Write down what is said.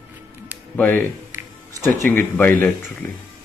by stretching it bilaterally.